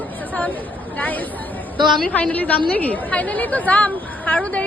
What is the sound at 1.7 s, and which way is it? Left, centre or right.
Speech, right.